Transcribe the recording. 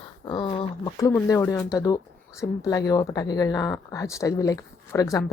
ಮಕ್ಕಳು ಮುಂದೆ ಹೊಡೆಯುವಂಥದ್ದು ಸಿಂಪಲಾಗಿರುವ ಪಟಾಕಿಗಳನ್ನ ಹಚ್ತಾಯಿದ್ವಿ. Like for example.